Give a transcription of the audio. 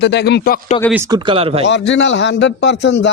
তো একদম টকটকে বিস্কুট কালার ভাই। অরিজিনাল 100%।